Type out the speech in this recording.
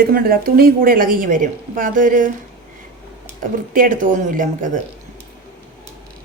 എടുക്കുമ്പോണ്ടല്ലോ തുണിയും കൂടെ ഇളകിങ്ങ് വരും. അപ്പോൾ അതൊരു വൃത്തിയായിട്ട് തോന്നില്ല നമുക്കത്.